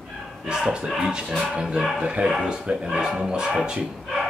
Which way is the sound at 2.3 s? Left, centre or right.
Centre.